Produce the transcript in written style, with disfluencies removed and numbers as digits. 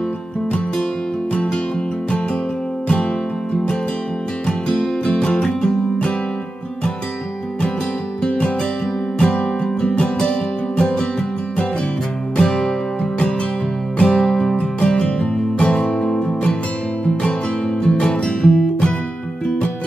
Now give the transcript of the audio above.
(no speech)